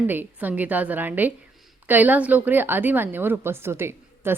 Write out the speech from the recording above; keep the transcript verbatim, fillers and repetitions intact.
संगीता जरांडे, कैलास लोकरे आदी मान्यवर उपस्थित होते.